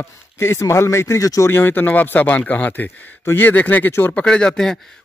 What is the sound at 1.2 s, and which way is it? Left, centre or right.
Speech, left.